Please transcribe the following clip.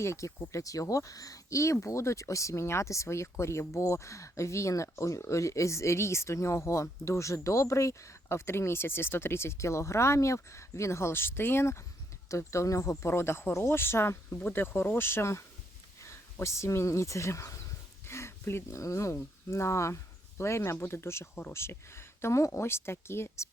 Які куплять його і будуть осіміняти своїх корів, бо ріст у нього дуже добрий, в 3 місяці 130 кілограмів, він голштин, тобто у нього порода хороша, буде хорошим осімінителем. Ну, на плем'я буде дуже хороший. Тому ось такі.